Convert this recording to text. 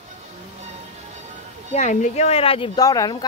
यहाँ हामीले के हो राजीव, दाउराहरू पनि।